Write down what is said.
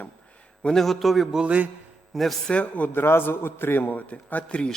Вони готові були не все одразу отримувати, а трішки.